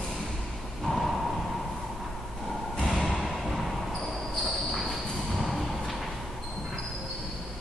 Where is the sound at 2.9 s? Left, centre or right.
Centre.